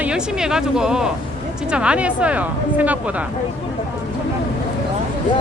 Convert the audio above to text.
열심히 해가지고 진짜 많이 했어요. 생각보다.